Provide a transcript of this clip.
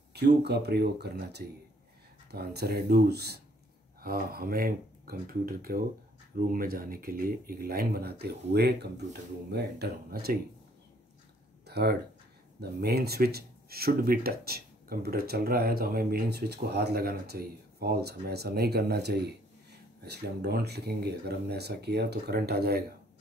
Q का प्रयोग करना चाहिए? तो आंसर है डूज। हाँ, हमें कंप्यूटर के रूम में जाने के लिए एक लाइन बनाते हुए कंप्यूटर रूम में एंटर होना चाहिए। Third, the main switch should be touch. Computer चल रहा है तो हमें मेन स्विच को हाथ लगाना चाहिए। फॉल्स, हमें ऐसा नहीं करना चाहिए, इसलिए हम डोंट लिखेंगे। अगर हमने ऐसा किया तो करंट आ जाएगा।